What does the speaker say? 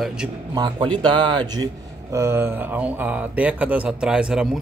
De má qualidade, há décadas atrás era muito